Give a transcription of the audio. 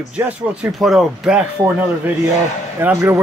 JesterWorld 2.0 back for another video, and I'm gonna